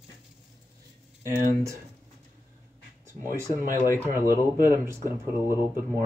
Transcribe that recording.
And to moisten my lightener a little bit, I'm just going to put a little bit more